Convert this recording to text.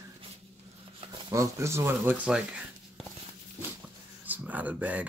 Well, this is what it looks like. It's out of the bag.